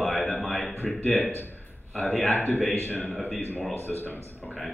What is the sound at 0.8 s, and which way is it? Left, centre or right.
A man's voice, left.